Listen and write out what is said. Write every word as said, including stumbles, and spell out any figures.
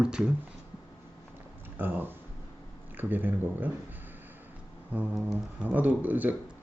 볼트 어, 그게 되는 거고요. 어, 아마도 이제.